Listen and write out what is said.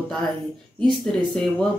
होता है। इस तरह से वह।